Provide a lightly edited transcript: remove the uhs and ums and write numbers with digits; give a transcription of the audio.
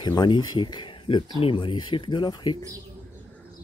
Magnifique, le plus magnifique de l'Afrique.